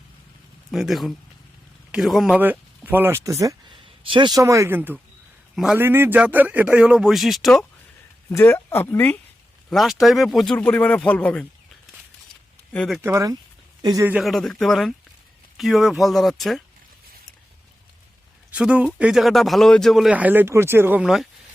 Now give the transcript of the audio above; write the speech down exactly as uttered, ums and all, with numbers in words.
এই দেখুন কীরকমভাবে ফল আসতেছে শেষ সময়ে। কিন্তু মালিনীর জাতের এটাই হলো বৈশিষ্ট্য যে আপনি লাস্ট টাইমে প্রচুর পরিমাণে ফল পাবেন। এই দেখতে পারেন, এই যে এই জায়গাটা দেখতে পারেন কিভাবে ফল দাঁড়াচ্ছে। শুধু এই জায়গাটা ভালো হয়েছে বলে হাইলাইট করছি এরকম নয়।